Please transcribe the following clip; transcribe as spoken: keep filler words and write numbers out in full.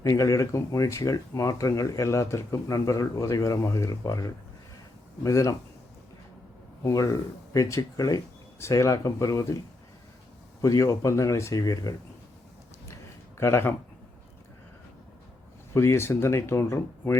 நீங்கள் எடுக்கும் முயற்சிகள், மாற்றங்கள் எல்லாத்திற்கும் நண்பர்கள் உதவிகரமாக இருப்பார்கள். மிதுனம், உங்கள் பேச்சுக்களை செயலாக்கம் பெறுவதில் புதிய ஒப்பந்தங்களை செய்வீர்கள். கடகம், புதிய சிந்தனை தோன்றும்.